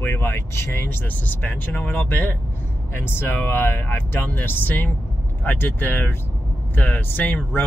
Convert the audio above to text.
We like changed the suspension a little bit, and so I've done this same, I did the same road.